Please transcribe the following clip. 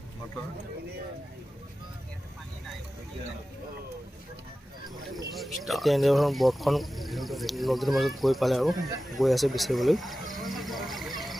এতিয়া NDRF বটখন নদীৰ মাজত গৈ পালে আৰু গৈ আছে বিচাৰিবলৈ।